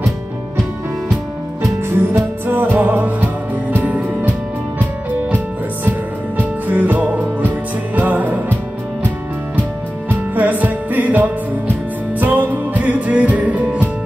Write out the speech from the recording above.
그날따라 하늘이 회색으로 물든 날 회색빛 아픔을 품던 그들을.